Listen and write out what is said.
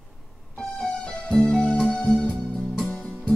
(no speech)